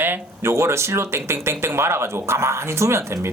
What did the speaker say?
요거를 실로 땡땡땡땡 말아가지고 가만히 두면 됩니다.